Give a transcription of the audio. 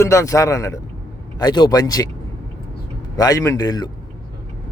Sir అన్నాడు. అయితే ఓ పంచి రాజమండ్రి వెళ్ళు.